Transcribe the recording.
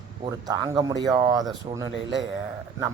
ஒரு தாங்க முடியாத சூழ்நிலையில்.